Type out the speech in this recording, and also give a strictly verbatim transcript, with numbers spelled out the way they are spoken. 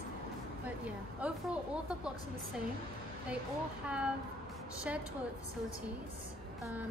But yeah, overall, all of the blocks are the same. They all have shared toilet facilities. Um,